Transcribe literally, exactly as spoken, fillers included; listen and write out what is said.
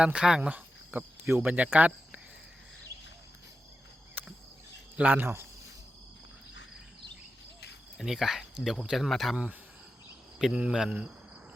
ด้านข้างเนาะกับวิวบรรยากาศ ลานเฮา อันนี้ก็เดี๋ยวผมจะมาทำ เป็นเหมือน